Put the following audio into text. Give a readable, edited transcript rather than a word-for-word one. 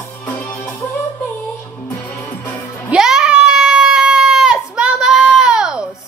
Yes, Momos!